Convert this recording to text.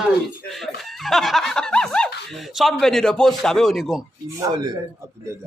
So happy birthday the post àbẹ́ òní gan. Ìmọ̀lẹ̀, happy birthday.